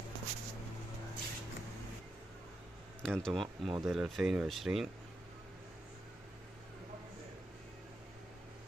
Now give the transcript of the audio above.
أنتم موديل 2020.